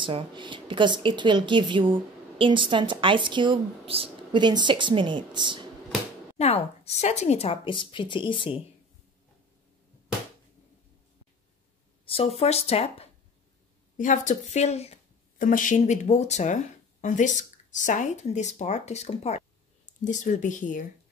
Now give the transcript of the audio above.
Because it will give you instant ice cubes within 6 minutes. Now, setting it up is pretty easy. So first step, we have to fill the machine with water on this side, on this part, this compartment. This will be here.